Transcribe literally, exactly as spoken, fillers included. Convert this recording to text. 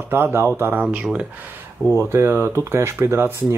Да, вот оранжевые. Вот, и тут, конечно, придраться не.